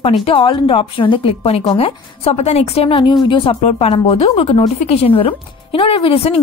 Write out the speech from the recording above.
பண்ணிட்டு ஆல்ன்ற ஆப்ஷன் வந்து கிளிக் பண்ணிக்கோங்க. ஸோ அப்போ தான் நெக்ஸ்ட் டைம் நான் new videos upload பண்ணும்போது உங்களுக்கு நோட்டிஃபிகேஷன் வரும். என்னோட வீடியோஸை நீங்கள்